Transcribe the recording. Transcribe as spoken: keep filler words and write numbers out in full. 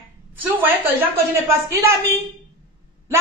Si vous voyez que les gens que je n'ai pas... Il a mis.